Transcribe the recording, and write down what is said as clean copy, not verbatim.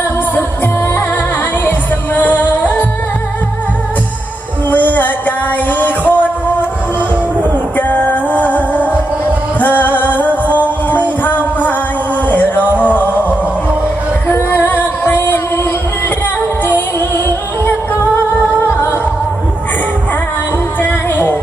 มสุขได้เสมอ เมื่อใจคนเจอ เธอคงไม่ทำให้รอ หากเป็นรักจริงแล้วก็ทางใจ โอ้